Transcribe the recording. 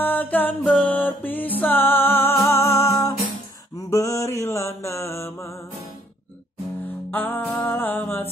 Akan berpisah. Berilah nama, alamat.